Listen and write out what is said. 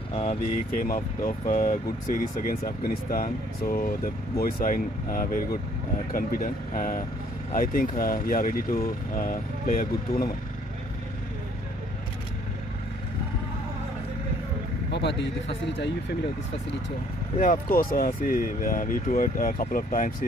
We came out of a good series against Afghanistan, so the boys are in very good confident. I think we are ready to play a good tournament. How about the facility? Are you familiar with this facility? Yeah, of course. See, we toured a couple of times.